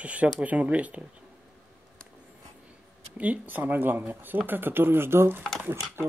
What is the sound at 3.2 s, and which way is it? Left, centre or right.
Speech, right.